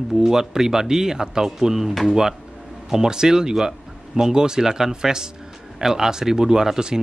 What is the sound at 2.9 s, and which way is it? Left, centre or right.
Speech, centre.